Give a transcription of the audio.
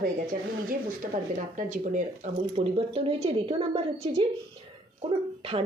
হয়ে গেছে। আপনি নিজেই বুঝতে পারবেন আপনার জীবনের আমূল পরিবর্তন হয়েছে। দ্বিতীয় নাম্বার হচ্ছে যে কোনো ঠান্ডা।